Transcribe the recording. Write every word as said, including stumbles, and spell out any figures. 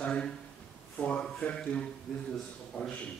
Time for effective business operation.